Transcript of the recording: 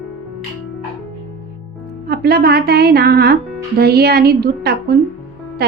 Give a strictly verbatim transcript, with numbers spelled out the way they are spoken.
आपला भात आहे ना, हा दही आणि दूध टाकून.